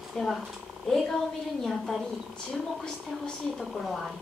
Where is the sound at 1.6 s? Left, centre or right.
Centre.